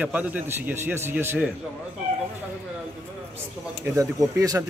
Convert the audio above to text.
Πάντοτε της ηγεσίας της ΓΣΕΕ. Εντατικοποίησαν.